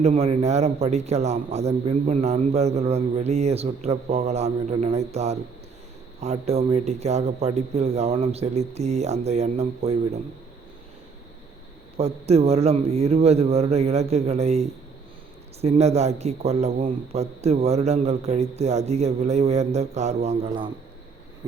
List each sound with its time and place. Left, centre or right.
0.0 s a man's voice: right
11.9 s a man's voice: right